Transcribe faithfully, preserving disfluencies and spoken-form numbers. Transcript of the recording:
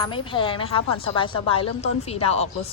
ไม่แพงนะคะ ผ่อนสบายๆ เริ่มต้นฟรีดาวน์ออกรถ